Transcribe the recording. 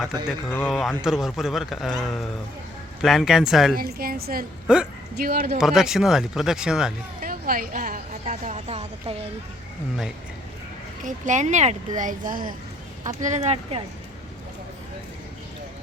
आता ते अंतर भरपूर आहे बरं का. Plan cancel. Cancel. जीवावर धोका. प्रदक्षिणा झाली, प्रदक्षिणा झाली. आहे. बाई, हा, आता आता आता आता तयारी. नाही. काही प्लॅन नाही वाटत जायचा असं. आपल्यालाच वाटते वाटत.